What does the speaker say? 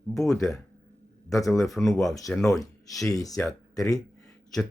Буде, зателефонувавши 063.